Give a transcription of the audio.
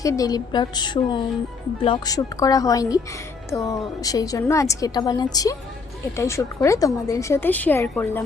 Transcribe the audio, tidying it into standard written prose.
Daily blog shoot করা হয়নি, তো সেই জন্য আজকে এটা বানাচ্ছি, এটাই শ্যুট করে তোমাদের সাথে শেয়ার করলাম।